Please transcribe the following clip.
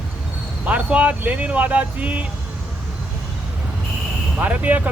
मार्क्सवाद लेनिनवादाची भारतीय.